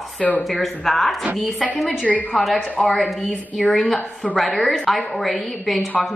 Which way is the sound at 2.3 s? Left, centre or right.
Centre.